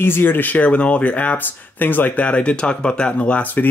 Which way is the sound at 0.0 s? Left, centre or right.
Left.